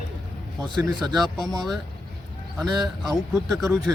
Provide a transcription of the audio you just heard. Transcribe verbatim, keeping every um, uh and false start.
ફાંસીની સજા આપવામાં આવે અને આવું કૃત્ય કર્યું છે.